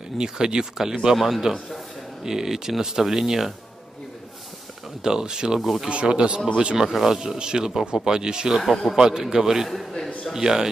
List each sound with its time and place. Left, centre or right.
0.2 s speech: right
1.1 s speech: centre
2.2 s a man's voice: centre
5.0 s speech: right
5.6 s speech: centre
5.9 s a man's voice: right
6.9 s a man's voice: centre
7.2 s a man's voice: right
9.7 s a man's voice: centre
10.3 s speech: centre